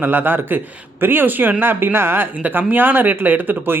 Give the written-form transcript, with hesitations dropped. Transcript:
நல்லா தான் இருக்குது. பெரிய விஷயம் என்ன அப்படின்னா, இந்த கம்மியான ரேட்டில் எடுத்துகிட்டு போய்.